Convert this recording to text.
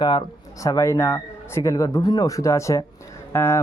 Sabina, সিকেলগর বিভিন্ন ওষুধ আছে।